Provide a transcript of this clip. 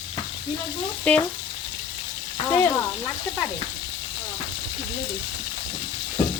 কি লাগবো? তেল। তেল লাগতে পারে। দিয়ে দিই।